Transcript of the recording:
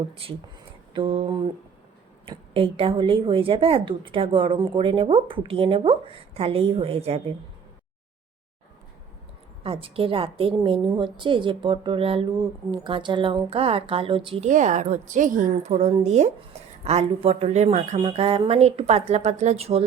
করছি। তো এইটা হলেই হয়ে যাবে। আর দুধটা গরম করে নেব, ফুটিয়ে নেব, তাহলেই হয়ে যাবে। আজকে রাতের মেনু হচ্ছে এই যে পটল আলু, কাঁচা লঙ্কা আর কালো জিরে আর হচ্ছে হিং ফোড়ন দিয়ে আলু পটলের মাখা মাখা, মানে একটু পাতলা পাতলা ঝোল।